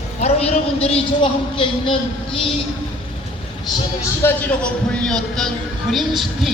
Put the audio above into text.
바로 여러분들이 저와 함께 있는 이 신시가지라고 불리웠던 그린시티.